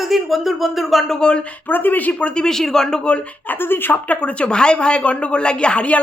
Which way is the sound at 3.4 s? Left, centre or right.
Left.